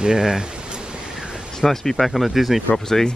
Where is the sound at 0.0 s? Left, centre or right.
Centre.